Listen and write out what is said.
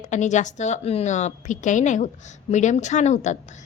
आणि जास्त फिक्याही नाही होत, मीडियम छान होतात.